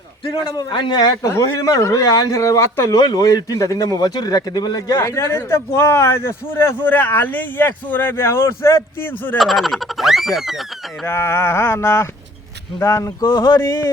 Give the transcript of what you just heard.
আনে একটা হহির মানুষ হয়ে আনহের আত্মা লই লই এই তিনটা তিনটা মোবাইল চুরি রাখে দিবে লাগিয়া। এটারই তো কয় যে সুরে সুরে আলি, এক সুরে বেহরছে, তিন সুরে ভালি। আচ্ছা আচ্ছা। রানা দান করি।